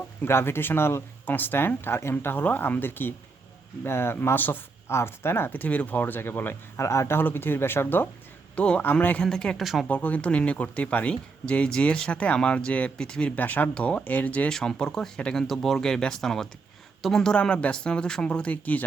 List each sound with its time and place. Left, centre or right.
0.2 s speech: left
6.7 s speech: left
7.2 s speech: left
8.5 s speech: centre
9.2 s speech: centre
9.8 s speech: left
14.5 s speech: centre